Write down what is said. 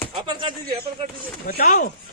अपर कर दीजिए, अपर कर दीजिए। बचाओ।